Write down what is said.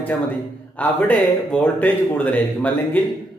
മതി. അവിടെ വോൾട്ടേജ് കൂടുതലായിരിക്കും, അല്ലെങ്കിൽ